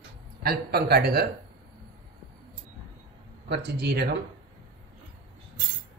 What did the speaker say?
അല്പം കടുക്, കുറച്ച് ജീരകം.